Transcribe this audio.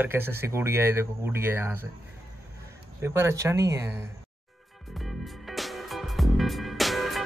कैसे सिकुड़ गया है देखो, उड़ गया यहाँ से। पेपर अच्छा नहीं है।